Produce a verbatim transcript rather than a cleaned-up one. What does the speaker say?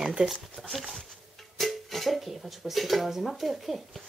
Niente, aspettate. Ma perché faccio queste cose? Ma perché?